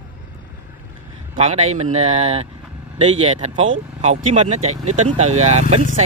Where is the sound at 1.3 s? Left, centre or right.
Centre.